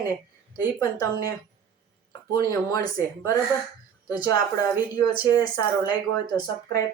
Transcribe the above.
ને તો એ પણ તમને પુણ્ય મળશે, બરાબર? તો જો આપણો આ વિડીયો છે સારો લાગ્યો હોય તો સબસ્ક્રાઈબ.